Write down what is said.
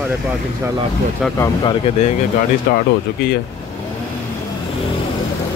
हमारे पास, इंशाल्लाह आपको अच्छा काम करके देंगे। गाड़ी स्टार्ट हो चुकी है।